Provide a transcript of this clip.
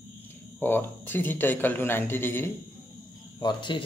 Or 3 theta equal to 90 degree, or 3.